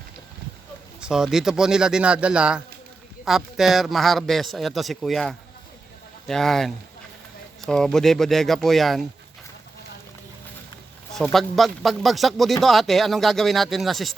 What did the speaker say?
So dito po nila dinadala after ma-harvest. Ay, ito si Kuya. Yan. So bude-bodega po yan. So pagbagsak mo dito ate, anong gagawin natin na sistema?